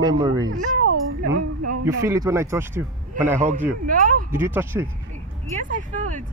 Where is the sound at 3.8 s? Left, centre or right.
Right.